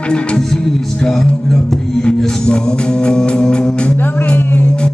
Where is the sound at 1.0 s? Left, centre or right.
Centre.